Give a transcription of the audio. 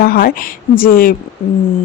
হয় যে।